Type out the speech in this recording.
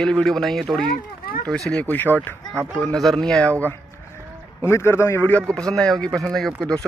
Video बनाई है थोड़ी, तो इसलिए कोई शॉर्ट आपको नज़र नहीं आया होगा। उम्मीद करता हूँ ये वीडियो आपको पसंद आई होगी। पसंद आई आपको दोस्तों।